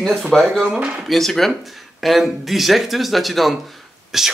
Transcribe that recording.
Net voorbij komen op Instagram. En die zegt dus dat je dan